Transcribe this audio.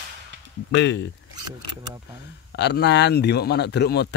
B. Arnan di mau manuk deruk modal.